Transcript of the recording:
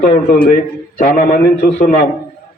ఉంటుంది. చాలా మందిని చూస్తున్నాం.